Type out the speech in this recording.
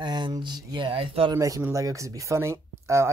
And yeah, I thought I'd make him in Lego because it'd be funny. I